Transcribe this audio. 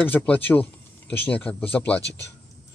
Заплатил, точнее, как бы заплатит.